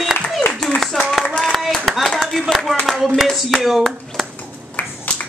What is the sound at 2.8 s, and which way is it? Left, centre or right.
Clapping, centre.